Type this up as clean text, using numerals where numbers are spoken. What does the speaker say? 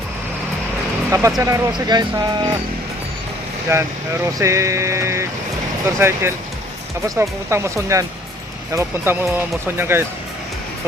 Tapat siya ng Rusi guys, yan, Rusi motorcycle. Tapos papunta Muson yan. Papunta mo Muson yan guys.